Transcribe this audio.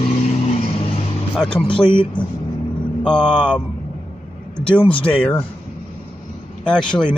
A complete doomsdayer. Actually,